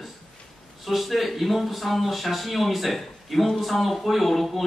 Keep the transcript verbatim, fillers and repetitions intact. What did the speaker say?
そして妹さんの写真を見せ、妹さんの声を録音。